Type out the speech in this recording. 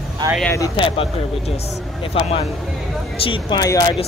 Or yuh the type of girl weh just, if a man cheat pon yuh or do